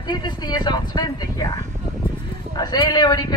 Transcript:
Titus die is al 20 jaar. Maar zeeleeuwen die kunnen.